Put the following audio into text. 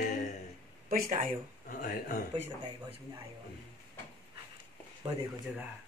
पैसा त आयो। पैसा त आयो, भएपछि पनि आयो। बधेको जग्गा।